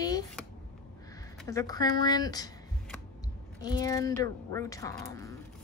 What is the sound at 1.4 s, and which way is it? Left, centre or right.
Speech, centre.